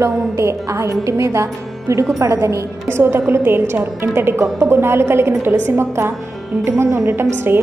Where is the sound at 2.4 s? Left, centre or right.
Right.